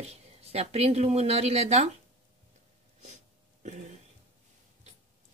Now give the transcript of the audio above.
Se aprind lumânările, da?